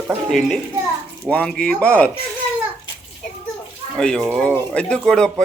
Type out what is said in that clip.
ತಿಂಡಿ ವಾಂಗಿ ಬಾತ್. ಅಯ್ಯೋ, ಇದು ಕೊಡಪ್ಪ.